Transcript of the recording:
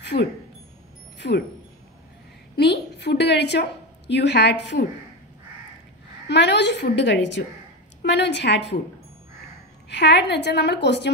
Food, food. നീ food കഴിച്ചോ? You had food. Manoj food കഴിച്ചു. Manoj had food. Had എന്ന് വെച്ചാൽ നമ്മൾ ക്വസ്റ്റ്യൻ.